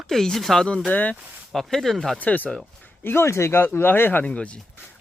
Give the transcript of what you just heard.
밖에 24도인데 막 패드는 닫혀 있어요. 이걸 제가 의아해 하는 거지.